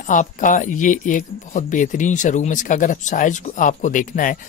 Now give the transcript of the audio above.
आपका ये एक बहुत बेहतरीन सा रूम है। इसका अगर आप साइज आपको देखना है।